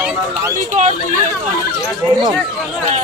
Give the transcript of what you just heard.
তুই কর, তুই কর।